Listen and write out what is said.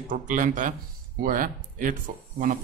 Total length है वो है 8 1।